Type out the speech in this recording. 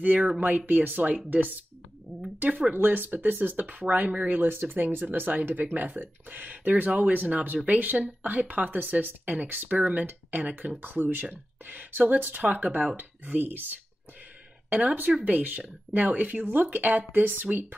There might be a slight different list, but this is the primary list of things in the scientific method. There's always an observation, a hypothesis, an experiment, and a conclusion. So let's talk about these. An observation. Now, if you look at this sweet